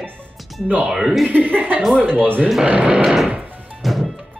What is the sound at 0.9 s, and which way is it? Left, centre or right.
Speech, centre.